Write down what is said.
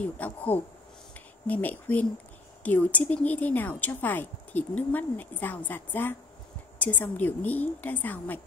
Điều đau khổ. Nghe mẹ khuyên, Kiều chưa biết nghĩ thế nào cho phải thì nước mắt lại rào rạt ra. Chưa xong điều nghĩ đã rào mạch.